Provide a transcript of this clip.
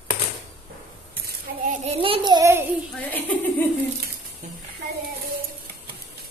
Ada.